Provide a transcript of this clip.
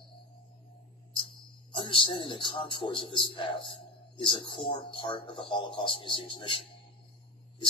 Understanding the contours of this path is a core part of the Holocaust Museum's mission.